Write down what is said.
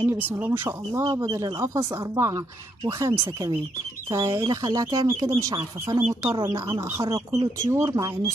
ان بسم الله ما شاء الله بدل القفص 4 و5 كمان، فايه اللي خلاها تعمل كده مش عارفه. فأنا مضطرة ان أنا اخرج كل الطيور، مع ان.